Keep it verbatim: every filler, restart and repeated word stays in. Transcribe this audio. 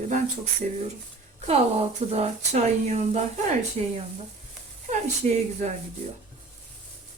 Ben çok seviyorum. Kahvaltıda, çayın yanında, her şeyin yanında. Her şeye güzel gidiyor.